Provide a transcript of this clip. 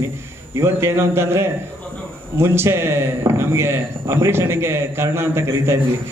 ಇವತ್ತೇನು ಅಂತಂದರೆ, ಮುಂಚೆ ನಮಗೆ ಅಂಬರೀಷ್ ಅಣ್ಣಂಗೆ ಕರ್ಣ ಅಂತ ಕರೀತಾ ಇದ್ವಿ.